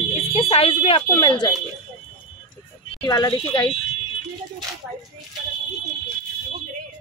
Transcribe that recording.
इसके साइज भी आपको मिल जाएंगे। ये वाला देखिए गाइस।